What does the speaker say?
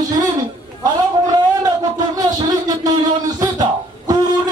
20, alafu mnaenda kutumia shilingi bilioni 6 kurudi.